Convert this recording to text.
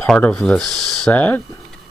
Part of the set.